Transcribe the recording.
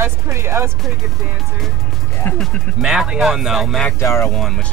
I was a pretty good dancer. Yeah. Mac won though. Mac Dara won, which